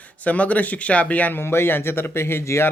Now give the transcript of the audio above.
समग्र शिक्षा अभियान मुंबई यांच्यातर्फे हे GR.